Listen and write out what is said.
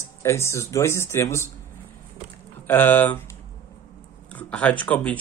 Esses dois extremos radicalmente.